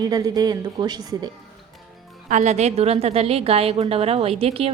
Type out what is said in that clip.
ನೀಡಲಿದೆ ಎಂದು ಘೋಷಿಸಿದೆ. ಅಲ್ಲದೆ ದುರಂತದಲ್ಲಿ ಗಾಯಗೊಂಡವರ ವೈದ್ಯಕೀಯ.